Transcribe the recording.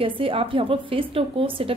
कैसे आप यहाँ पर फेस लॉक को सेटअप।